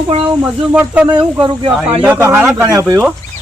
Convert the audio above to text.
પણ આવો મજૂર મળતો નહીં, શું કરું કે આ પાળીઓ ઈંડા તો હારા કરવાની. કર્યા ભાઈ હો.